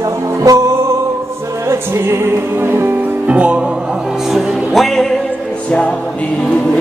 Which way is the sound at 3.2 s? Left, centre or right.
Centre.